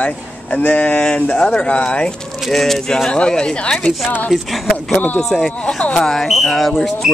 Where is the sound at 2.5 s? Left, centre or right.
Centre.